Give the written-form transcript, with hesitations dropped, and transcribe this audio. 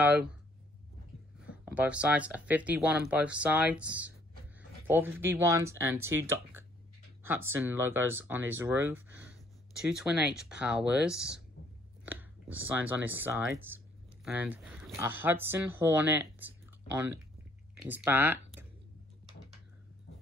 On both sides, a 51 on both sides, 451s and two Doc Hudson logos on his roof, two Twin H powers, signs on his sides, and a Hudson Hornet on his back.